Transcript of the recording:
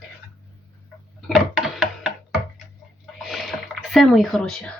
Все, мої хороші.